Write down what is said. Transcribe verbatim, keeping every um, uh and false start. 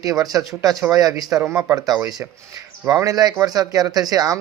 વરસાદ છૂટાછવાયા વિસ્તારોમાં પડતા હોય છે. વાવણી લાયક વરસાદ ક્યારે થશે? આમ.